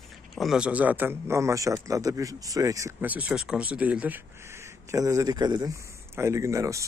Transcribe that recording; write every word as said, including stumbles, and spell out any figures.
Ondan sonra zaten normal şartlarda bir su eksiltmesi söz konusu değildir. Kendinize dikkat edin. Hayırlı günler olsun.